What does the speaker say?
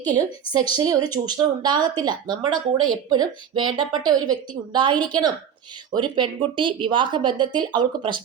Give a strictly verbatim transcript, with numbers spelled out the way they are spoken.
ഒരിക്കലും സെക്ഷലി ഒരു ചൂഷണം ഉണ്ടാകത്തില്ല. നമ്മുടെ കൂടെ എപ്പോഴും വേണ്ടപ്പെട്ട ഒരു വ്യക്തി ഉണ്ടായിരിക്കണം. ഒരു പെൺകുട്ടി വിവാഹ ബന്ധത്തിൽ അവൾക്ക് പ്രശ്നം.